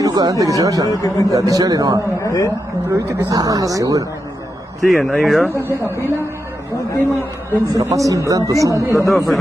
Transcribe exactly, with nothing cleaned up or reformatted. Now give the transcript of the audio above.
Lucas, antes que se vayan, gatillale nomás. ¿Eh? Pero viste que se Ah, seguro. Siguen ahí, mirá. Capaz sin tanto zoom. Está todo.